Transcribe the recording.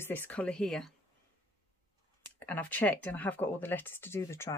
This colour here, and I've checked and I have got all the letters to do the